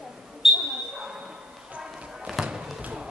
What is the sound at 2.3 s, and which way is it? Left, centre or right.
Basketball bounce, centre.